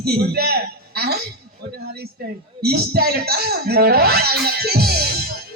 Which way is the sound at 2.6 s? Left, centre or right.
Right.